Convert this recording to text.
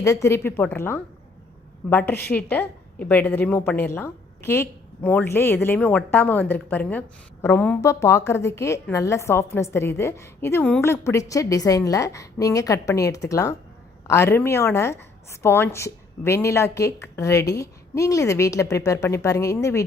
இதை திருப்பி போட்டுடலாம். பட்டர் ஷீட்டை இப்போ எடுத்து ரிமூவ் பண்ணிடலாம். கேக் மோல்ட்லேயே எதுலேயுமே ஒட்டாமல் வந்திருக்கு பாருங்கள். ரொம்ப பார்க்குறதுக்கே நல்ல சாஃப்ட்னஸ் தெரியுது. இது உங்களுக்கு பிடிச்ச டிசைனில் நீங்கள் கட் பண்ணி எடுத்துக்கலாம். அருமையான ஸ்பாஞ்ச் வெண்ணிலா கேக் ரெடி. நீங்களும் இதை வீட்டில் ப்ரிப்பேர் பண்ணி பாருங்கள். இந்த வீடியோ.